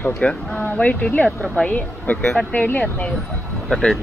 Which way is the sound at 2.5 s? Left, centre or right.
Left.